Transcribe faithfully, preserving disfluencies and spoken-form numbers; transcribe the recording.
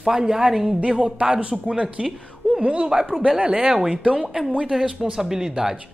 Falharem em derrotar o Sukuna aqui, o mundo vai pro beleléu, então é muita responsabilidade.